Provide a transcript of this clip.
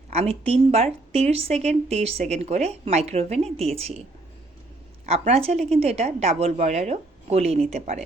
আমি তিনবার 30 second 30 second করে মাইক্রোওভেনে দিয়েছি। আপনারা চাইলে কিন্তু এটা ডাবল বয়লারও গলিয়ে নিতে পারেন।